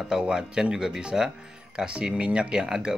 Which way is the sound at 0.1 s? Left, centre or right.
Centre.